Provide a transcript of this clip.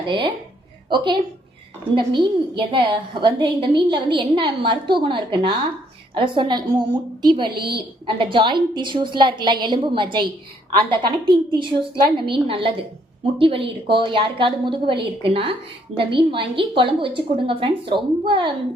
அது ஓகே. இந்த மீன் எதை வந்து இந்த மீனில் வந்து என்ன மருத்துவ குணம் இருக்குன்னா, அதை சொன்ன முட்டி வலி, அந்த ஜாயிண்ட் டிஷ்யூஸ்லாம் இருக்குல்ல, எலும்பு மஜ்ஜை, அந்த கனெக்டிங் டிஷ்யூஸ்லாம் இந்த மீன் நல்லது. முட்டி வலி இருக்கோ, யாருக்காவது முதுகு வலி இருக்குன்னா இந்த மீன் வாங்கி குழம்பு வச்சு கொடுங்க ஃப்ரெண்ட்ஸ். ரொம்ப